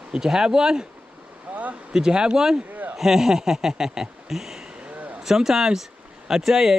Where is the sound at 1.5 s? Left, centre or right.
Right.